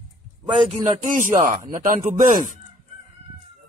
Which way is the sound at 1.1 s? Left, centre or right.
Right.